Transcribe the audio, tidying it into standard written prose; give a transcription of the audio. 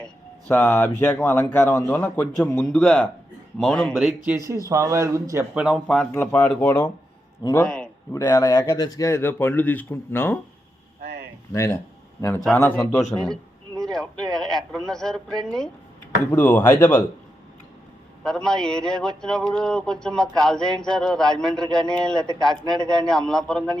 అభిషేకం అలంకారం అందువల్ల కొంచెం ముందుగా మౌనం బ్రేక్ చేసి స్వామివారి గురించి చెప్పడం, పాటలు పాడుకోవడం. ఇంకో ఇప్పుడు అలా ఏకాదశిగా ఏదో పండ్లు తీసుకుంటున్నాం. నేను చాలా సంతోషం. మీరు ఎక్కడున్నారు సార్ ఇప్పుడండి? ఇప్పుడు హైదరాబాద్. సార్ మా ఏరియాకి వచ్చినప్పుడు కొంచెం మాకు కాల్ చేయండి సార్. రాజమండ్రి కానీ లేకపోతే కాకినాడ కానీ అమలాపురం కానీ.